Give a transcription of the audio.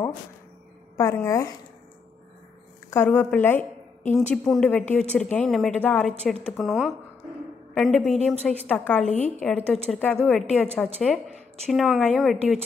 பாருங்கள், கருவேப்பிலை, இஞ்சி பூண்டு வெட்டி வச்சுருக்கேன். இனிமேட்டு தான் அரைச்சி எடுத்துக்கணும். 2 மீடியம் சைஸ் தக்காளி எடுத்து வச்சுருக்கேன், அதுவும் வெட்டி வச்சாச்சு. சின்ன வெங்காயம் வெட்டி வச்சு.